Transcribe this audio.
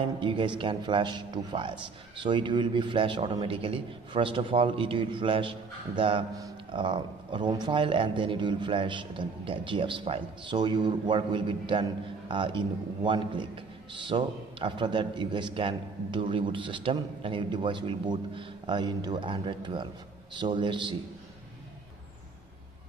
You guys can flash two files, so it will be flash automatically. First of all, it will flash the ROM file and then it will flash the GApps file. So your work will be done in one click. So after that, you guys can do reboot system and your device will boot into Android 12. So let's see.